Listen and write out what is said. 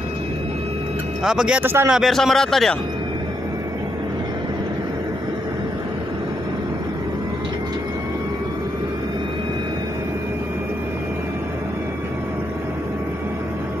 Ah, pergi atas tanah biar sama rata dia.